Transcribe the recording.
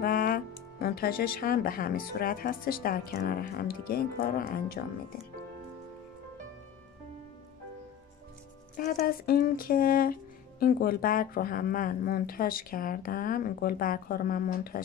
و مونتاژش هم به همین صورت هستش، در کنار هم دیگه این کار رو انجام می‌دیم. بعد از اینکه این گلبرگ رو هم من مونتاژ کردم، این گلبرگ ها رو من مونتاژ.